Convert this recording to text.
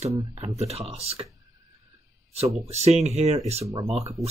And the task. So what we're seeing here is some remarkable